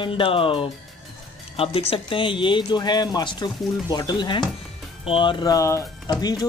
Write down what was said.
And आप देख सकते हैं ये जो है master cool bottle है और अभी जो।